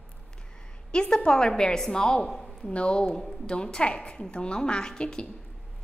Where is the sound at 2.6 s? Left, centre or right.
Left.